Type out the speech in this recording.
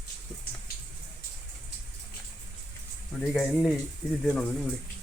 ನೋಡಿ, ಈಗ ಎಲ್ಲಿ ಇದಿದೆ ನೋಡಿ. ನೋಡಿ.